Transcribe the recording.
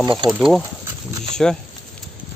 Samochodu. Widzicie?